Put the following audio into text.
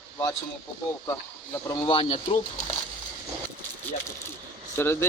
Бачимо упаковка для промивання труб. Всередині.